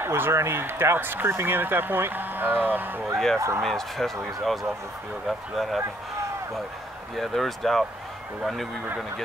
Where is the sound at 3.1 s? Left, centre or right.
Centre.